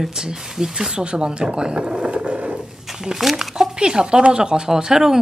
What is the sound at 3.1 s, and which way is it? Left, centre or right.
Speech, centre.